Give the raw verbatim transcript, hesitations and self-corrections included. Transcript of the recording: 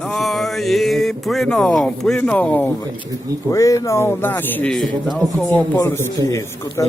No i płyną, płyną, płyną nasi naokoło Polski skuterami.